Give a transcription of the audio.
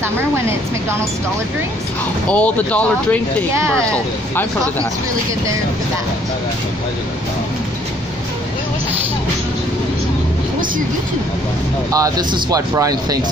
Summer when it's McDonald's dollar drinks. Oh, the dollar drink day commercial. I've heard of that. Coffee's really good there for that. What's your YouTube? This is what Brian thinks.